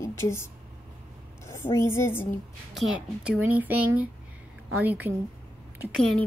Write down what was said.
It just freezes and you can't do anything. You can't